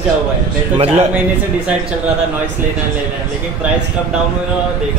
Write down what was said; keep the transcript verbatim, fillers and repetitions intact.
हुआ है। मैं तो मतलब- चार महीने से डिसाइड चल रहा था नॉइस लेना लेना है, लेकिन प्राइस कब डाउन होगा देखा।